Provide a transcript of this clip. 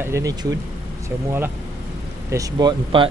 Dia ni cun semualah. Dashboard 4.